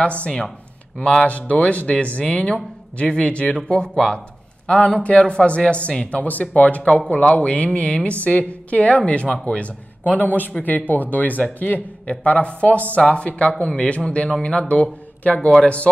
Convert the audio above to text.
Assim, ó, mais 2Dzinho dividido por 4. Ah, não quero fazer assim. Então, você pode calcular o MMC, que é a mesma coisa. Quando eu multipliquei por 2 aqui, é para forçar ficar com o mesmo denominador, que agora é só